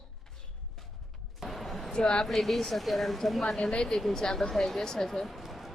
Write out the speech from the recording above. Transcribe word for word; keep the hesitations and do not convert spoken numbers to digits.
જો આપણી ડીશ અત્યારે આમ જમવાની લઈ લીધી છે, આ બધા બેસે છે.